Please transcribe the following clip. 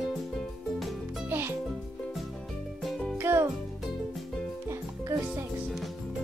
Go. Go 6.